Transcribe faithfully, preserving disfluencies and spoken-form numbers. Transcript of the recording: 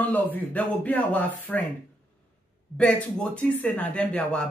Love you. They will be our friend. But we go think say na them be our.